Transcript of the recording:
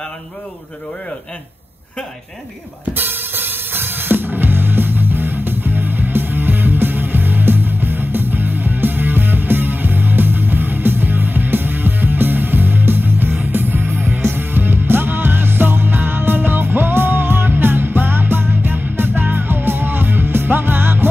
Rock and roll to the world. And ayos na yan, sige, bahala. Mga asong naloloko, nagpapanggap na tao. Pangako.